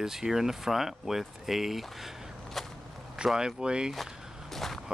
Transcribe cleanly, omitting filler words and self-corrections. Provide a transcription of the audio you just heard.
Is here in the front with a driveway.